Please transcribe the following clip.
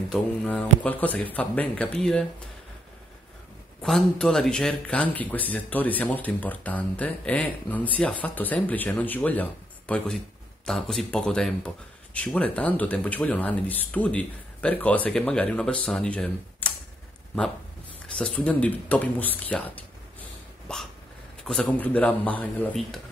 Un qualcosa che fa ben capire quanto la ricerca anche in questi settori sia molto importante e non sia affatto semplice, non ci voglia poi così poco tempo. Ci vuole tanto tempo, ci vogliono anni di studi per cose che magari una persona dice: ma sta studiando i topi muschiati, bah, che cosa concluderà mai nella vita?